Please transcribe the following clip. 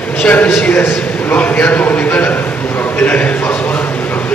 شأن سياسي، كل واحد يدعو لبلده، إن ربنا يحفظها، إن ربنا.